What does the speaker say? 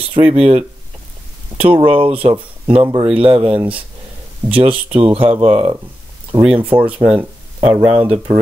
Distribute 2 rows of number 11s just to have a reinforcement around the